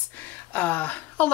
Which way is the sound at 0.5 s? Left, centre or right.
Left.